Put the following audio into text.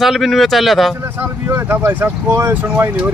साल भी न्यूए चल था। पिछले साल भी होया था भाई साहब, कोई सुनवाई नहीं हो।